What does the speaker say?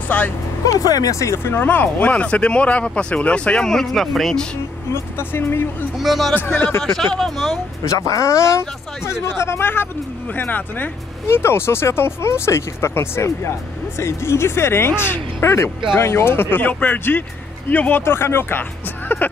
Sai. Como foi a minha saída? Foi normal? Mano, você demorava pra sair. O Léo saía muito na frente. O meu tá saindo meio... O meu, na hora que ele abaixava a mão, já vai. Já saía. Mas o meu tava mais rápido do Renato, né? Então, o seu saía tão... Não sei o que que tá acontecendo. Sei, viado. Não sei. Indiferente. Perdeu. Ganhou e eu perdi. E eu vou trocar meu carro.